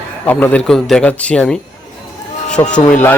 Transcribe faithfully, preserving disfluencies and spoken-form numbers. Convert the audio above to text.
আপনাদেরকে দেখাচ্ছি আমি সবসময় লাইভ।